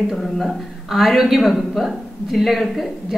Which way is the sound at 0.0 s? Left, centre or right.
Centre.